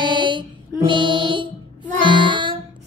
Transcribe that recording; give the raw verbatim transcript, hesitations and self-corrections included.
咪、发。